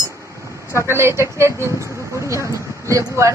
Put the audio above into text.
সকালে এটা খেয়ে দিন শুরু করি আমি, লেবু আর।